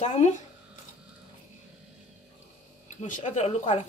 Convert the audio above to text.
طعمه مش قادرة أقول لكم على.